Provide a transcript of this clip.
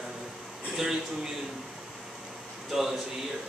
$32 million a year.